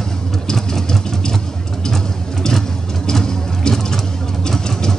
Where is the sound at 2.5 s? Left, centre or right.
Centre.